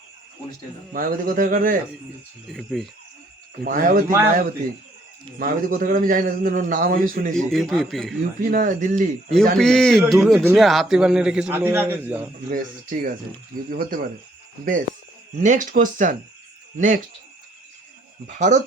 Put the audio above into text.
মায়াবতী কোথাকার রে? ইউপি। মায়াবতী, মায়াবতী, মায়াবতী কোথাকার আমি জানি না, কিন্তু ওর নাম আমি শুনেছি। UP, UP. UP না দিল্লি? আমি জানি ইউপি। না। দুনিয়ার হাতি বানিয়ে রেখেছিল। বেশ, ঠিক আছে, ইউপি হতে পারে। বেশ, next question, next. Bharat.